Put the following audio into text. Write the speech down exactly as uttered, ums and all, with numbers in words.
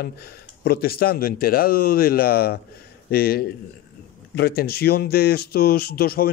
Protestando, enterado de la eh, retención de estos dos jóvenes.